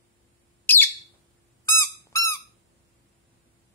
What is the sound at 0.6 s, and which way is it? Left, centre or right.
Bird, centre.